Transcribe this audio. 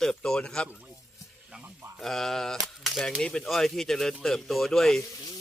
ติบโตนะครับ แปลงนี้เป็นอ้อยที่เจริญเติบโตด้วย